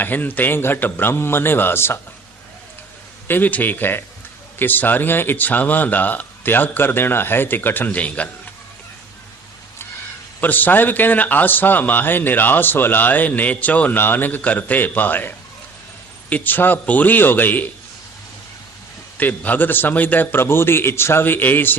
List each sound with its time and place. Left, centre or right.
0.0 s a man's voice: left
3.2 s a man's voice: left
10.4 s a man's voice: left
19.1 s a man's voice: left